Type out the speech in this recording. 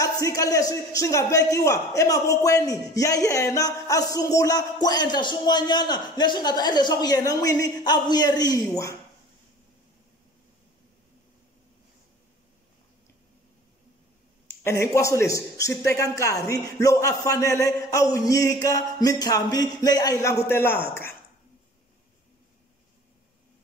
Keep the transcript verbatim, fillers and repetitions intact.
A tshika leswi swi nga vekiwa emavokweni ya yena, a sungula ku endla swin'wanyana leswi nga ta endla leswaku yena n'wini a vuyeriwa. Ene hinkwaswo leswi swi teka nkarhi lowu a fanele a wu nyika mintlhambi leyi a yi langutelaka.